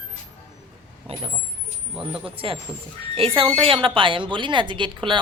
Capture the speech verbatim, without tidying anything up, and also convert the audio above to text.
ওই দেখো বন্ধ করছে আর খুলছে, এই সাউন্ডটাই আমরা পাই। আমি বলি না যে গেট খোলার।